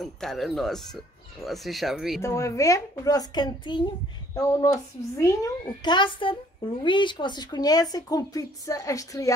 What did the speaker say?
Jantar a nosso, vocês já viram. Estão a ver o nosso cantinho, é o nosso vizinho, o Caster, o Luís, que vocês conhecem, com pizza a estrear.